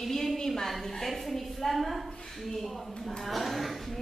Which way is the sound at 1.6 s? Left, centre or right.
Centre.